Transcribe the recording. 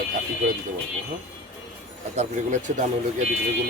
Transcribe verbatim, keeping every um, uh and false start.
ই করে দিতে পারবো। হ্যাঁ, আর তারপরে এগুলো হচ্ছে দাম হলো গিয়ে ভিতরেগুলো।